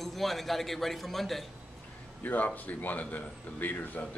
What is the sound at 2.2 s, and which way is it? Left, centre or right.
Speech, left.